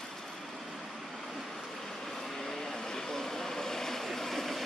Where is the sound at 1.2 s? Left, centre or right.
Centre.